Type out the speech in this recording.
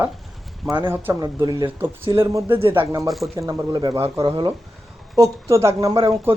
মানে হচ্ছে আপনার দলিলের তফসিলের মধ্যে যে দাগ নাম্বার, খতিয়ান নাম্বারগুলো ব্যবহার করা হলো, উক্ত দাগ নাম্বার এবং।